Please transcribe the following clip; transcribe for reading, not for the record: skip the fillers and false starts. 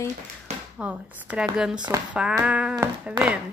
Ó, estragando o sofá, tá vendo?